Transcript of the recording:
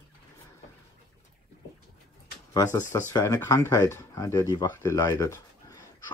Was ist das für eine Krankheit, an der die Wachtel leidet?